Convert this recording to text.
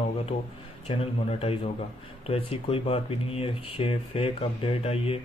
होगा तो channel monetise होगा। तो ऐसी कोई बात भी नहीं है, ये फेक अपडेट आई है।